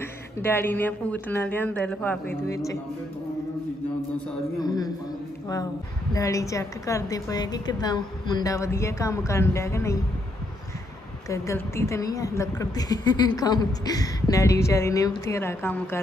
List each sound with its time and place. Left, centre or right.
0.4 s speech: centre
4.6 s a woman's voice: centre
6.1 s a woman's voice: centre
11.2 s a woman's voice: centre